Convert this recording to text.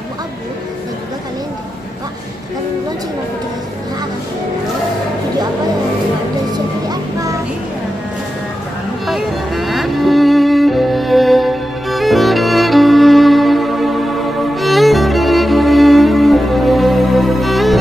Abu-abu, dan juga kalian jangan lupa tekan lonceng notifikasinya agar kalian tahu video apa yang terbaru dari Syafri Arfa. Iya, jangan lupa ya.